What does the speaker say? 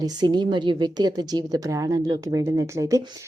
సినీ మరియు వ్యక్తిగత జీవిత ప్రయాణంలోకి వెళ్ళినట్లయితే.